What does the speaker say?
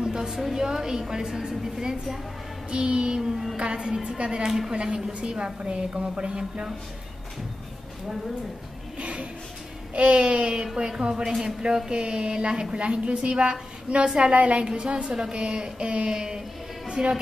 Puntos suyos y cuáles son sus diferencias y características de las escuelas inclusivas, como por ejemplo que en las escuelas inclusivas no se habla de la inclusión, sino que.